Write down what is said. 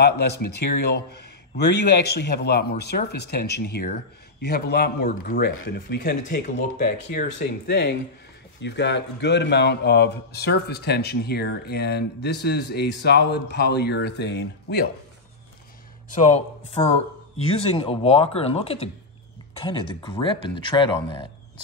Lot less material. Where you actually have a lot more surface tension here, you have a lot more grip. And if we kind of take a look back here, same thing, you've got a good amount of surface tension here, and this is a solid polyurethane wheel. So for using a walker, and look at the kind of the grip and the tread on that.